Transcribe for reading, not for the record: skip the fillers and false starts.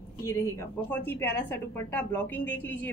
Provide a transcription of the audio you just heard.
ये रहेगा बहुत ही प्यारा सा दुपट्टा, ब्लॉकिंग देख लीजिए।